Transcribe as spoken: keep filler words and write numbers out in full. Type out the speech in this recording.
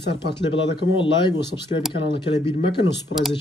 چار part لێ بڵاو دەکەمەوە. Like و subscribe ی کەناڵەکە لە بیر مەکەن و surprise.